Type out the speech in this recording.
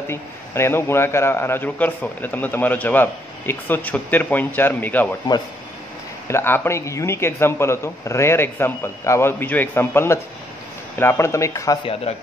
હતી અને એનો ગુણાકાર આના જોડે કરશો એટલે તમને તમારો જવાબ 176.4 મેગાવોટ મળશે. એટલે આ પણ એક યુનિક એક્ઝામ્પલ હતો, રેર એક્ઝામ્પલ, આવા બીજો એક્ઝામ્પલ નથી. એટલે આ પણ તમે ખાસ યાદ રાખજો.